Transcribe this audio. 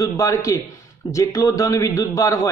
ભાર કે જેટલો ધન વિદ્યુતભાર હોય.